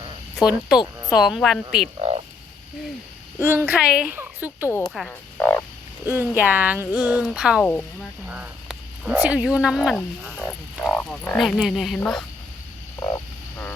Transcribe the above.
ฝนตก2 วันติด อึ่งไข่สุกโตค่ะ อึ่งยาง อึ่งเผา มันสิอยู่น้ำมัน แน่ๆๆเห็นบ่